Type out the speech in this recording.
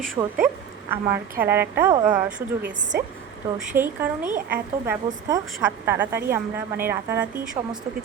শোতে আমার খেলার একটা সুযোগ এসছে। তো সেই কারণেই এত ব্যবস্থা, তাড়াতাড়ি আমরা মানে রাতারাতি সমস্ত কিছু।